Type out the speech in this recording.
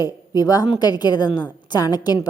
വിവാഹം കഴിക്കരുതെന്ന് ചാണക്യൻ.